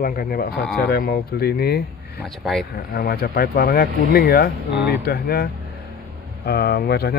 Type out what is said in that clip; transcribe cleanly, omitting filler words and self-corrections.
Pelanggannya Pak Fajar yang mau beli ini Majapahit. Majapahit warnanya kuning ya, lidahnya merahnya.